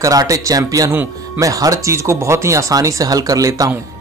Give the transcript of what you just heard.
Karate champion हूँ, मैं हर चीज को बहुत ही आसानी से हल कर लेता हूँ।